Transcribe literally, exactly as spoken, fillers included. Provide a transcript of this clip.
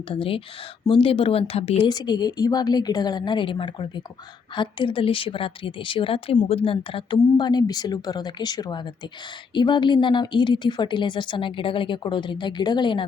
ಅಂತಂದರೆ ಮುಂದೆ ಬರುವಂಥ ಬೇಸಿಗೆಗೆ ಇವಾಗಲೇ ಗಿಡಗಳನ್ನು ರೆಡಿ ಮಾಡ್ಕೊಳ್ಬೇಕು. ಹತ್ತಿರದಲ್ಲಿ ಶಿವರಾತ್ರಿ ಇದೆ. ಶಿವರಾತ್ರಿ ಮುಗಿದ ನಂತರ ತುಂಬಾ ಬಿಸಿಲು ಬರೋದಕ್ಕೆ ಶುರುವಾಗುತ್ತೆ. ಇವಾಗಲಿಂದ ನಾವು ಈ ರೀತಿ ಫರ್ಟಿಲೈಸರ್ಸನ್ನು ಗಿಡಗಳಿಗೆ ಕೊಡೋದ್ರಿಂದ ಗಿಡಗಳೇನಾಗುತ್ತೆ.